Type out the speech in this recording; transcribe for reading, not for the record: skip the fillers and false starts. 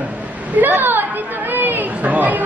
Lo, dito eh. Gusto mo?